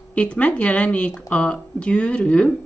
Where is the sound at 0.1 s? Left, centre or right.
Left.